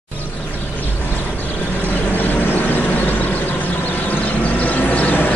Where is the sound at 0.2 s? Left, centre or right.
Left.